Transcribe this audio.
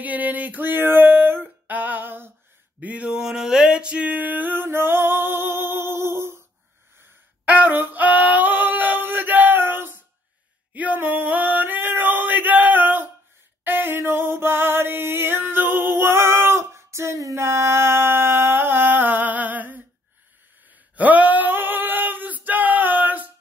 Get any clearer, I'll be the one to let you know. Out of all of the girls, you're my one and only girl. Ain't nobody in the world tonight. All of the stars.